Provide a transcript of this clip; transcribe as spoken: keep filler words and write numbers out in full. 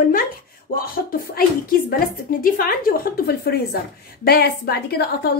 والملح، واحطه في اي كيس بلاستيك نضيف عندي واحطه في الفريزر. بس بعد كده اطلع.